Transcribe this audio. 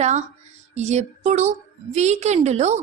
ఎప్పుడు వీకెండులో.